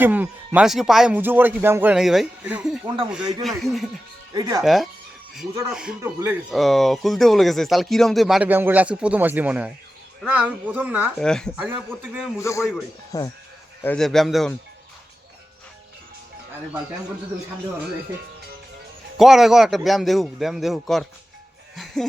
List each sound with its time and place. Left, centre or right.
0.0 s speech: centre
2.8 s speech: right
3.4 s speech: centre
4.4 s speech: centre
4.6 s speech: centre
12.4 s a man's voice: centre
13.8 s speech: centre
19.1 s speech: centre